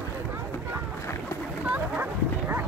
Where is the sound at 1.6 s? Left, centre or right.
Right.